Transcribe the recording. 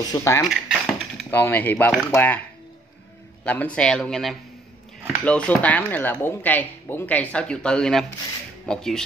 Số 8. Con này thì 343. Làm bánh xe luôn nha anh em. Lô số 8 này là 4 cây, 4 cây 6,4 triệu anh em. 1,6 triệu.